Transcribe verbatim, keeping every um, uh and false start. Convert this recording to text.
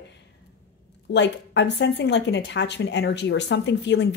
Like I'm sensing like an attachment energy or something feeling